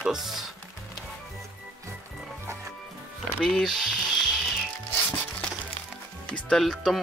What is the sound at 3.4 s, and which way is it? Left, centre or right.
Speech, centre.